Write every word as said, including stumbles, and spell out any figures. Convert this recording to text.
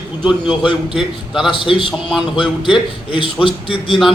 পূজনীয় হয়ে উঠে, তারা সেই সম্মান হয়ে উঠে। এই ষষ্ঠীর দিন আমি।